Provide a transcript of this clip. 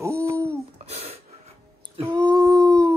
Ooh. Ooh.